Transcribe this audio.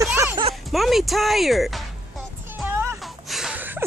Mommy tired.